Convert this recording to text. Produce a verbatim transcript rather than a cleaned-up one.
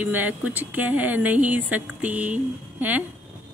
मैं कुछ कह नहीं सकती। हैं।